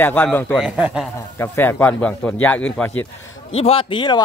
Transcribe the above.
ก่อนเบื้องต้น กาแฟก่อนเบื้องต้น ยาอื่นขอคิด อีพ่อตีแล้ววะ